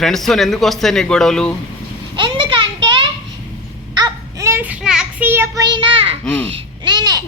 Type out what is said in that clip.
ఫ్రెండ్స్తో ఎందుకు వస్తాయి నీకు గొడవలు? ఎందుకంటే నేను స్నాక్స్ ఇవ్వపోయినా, నేను.